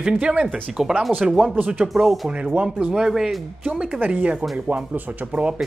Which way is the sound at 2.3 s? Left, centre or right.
Right.